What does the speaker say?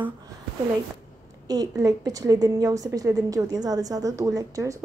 तो लाइक एक लाइक पिछले दिन या उससे पिछले दिन की होती हैं ज़्यादा से ज़्यादा दो लेक्चर्स।